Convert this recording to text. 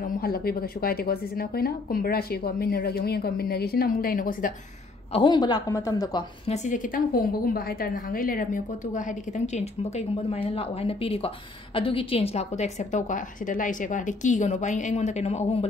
ꯑꯃꯨꯛ ꯍꯜꯂꯛꯄꯤꯕ ꯀꯩꯁꯨ ꯀꯥꯏꯗꯦꯀꯣ꯫ ꯁꯤꯁꯤꯅ ꯑꯩꯈꯣꯏꯅ ꯀꯨꯝꯚ ꯔꯥꯁꯤꯀꯣ, ꯃꯤꯅ ꯔꯥꯒꯤ ꯑꯃꯨꯛ ꯌꯦꯡꯀꯣ꯫ ꯃꯤꯅꯒꯤꯁꯤꯅ ꯑꯃꯨꯛ ꯂꯩꯅꯀꯣ, ꯁꯤꯗ ꯑꯍꯣꯡꯕ ꯂꯥꯛꯄ ꯃꯇꯝꯗꯀꯣ, ꯉꯁꯤꯁꯦ ꯈꯤꯇꯪ ꯍꯣꯡꯕꯒꯨꯝꯕ ꯍꯥꯏꯇꯥꯔꯦ, ꯅꯍꯥꯟꯈꯩ ꯂꯩꯔꯝꯃꯤꯕ ꯄꯣꯠꯇꯨꯒ ꯍꯥꯏꯗꯤ ꯈꯤꯇꯪ ꯆꯦꯟꯖꯀꯨꯝꯕ ꯀꯩꯒꯨꯝꯕ ꯑꯗꯨꯃꯥꯏꯅ ꯂꯥꯛꯑꯣ ꯍꯥꯏꯅ ꯄꯤꯔꯤꯀꯣ꯫ ꯑꯗꯨꯒꯤ ꯆꯦꯟꯖ ꯂꯥꯛꯄꯗꯣ ꯑꯦꯛꯁꯦꯞ ꯇꯧꯀꯣ꯫ ꯁꯤꯗ ꯂꯥꯛꯏꯁꯦꯀꯣ, ꯍꯥꯏꯗꯤ ꯀꯤꯒꯅꯣꯕ, ꯑꯩꯉꯣꯟꯗ ꯀꯩꯅꯣꯝ ꯑꯍꯣꯡꯕ꯫